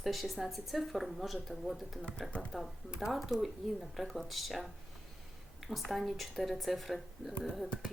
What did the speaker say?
16 цифр, можете вводити, наприклад, дату і, наприклад, ще останні 4 цифри.